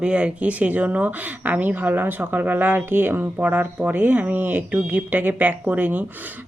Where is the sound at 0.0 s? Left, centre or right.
Centre.